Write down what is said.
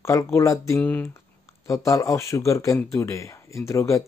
Calculating total of sugar cane today. Interrogate.